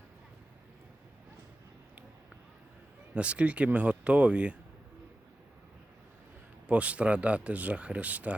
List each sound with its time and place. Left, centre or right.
3.2 s speech: right
6.7 s speech: right